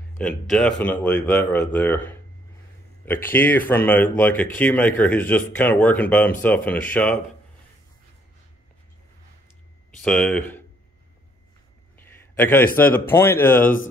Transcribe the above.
And definitely that right there. A cue from a cuemaker who's just kind of working by himself in a shop. So, okay, so the point is